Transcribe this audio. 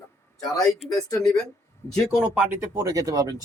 যারা এই ড্রেসটা নেবেন যে কোনো পার্টিতে পরে যেতে পারবেন।